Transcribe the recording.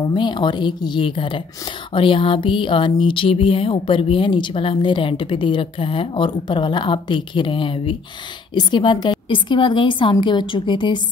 में और एक ये घर है। और यहाँ भी नीचे भी है, ऊपर भी है। नीचे वाला हमने रेंट पे दे रखा है और ऊपर वाला आप देख ही रहे हैं अभी। इसके बाद गई शाम के बज चुके थे।